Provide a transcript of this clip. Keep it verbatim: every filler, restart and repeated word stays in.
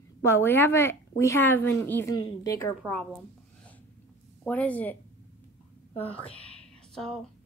Well, we have a we have an even bigger problem. What is it? Okay, so.